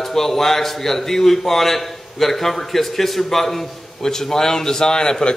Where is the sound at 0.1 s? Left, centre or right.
Centre.